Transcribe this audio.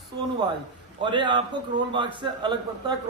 सोनू भाई। और ये आपको करोल बाग से अलग पड़ता है।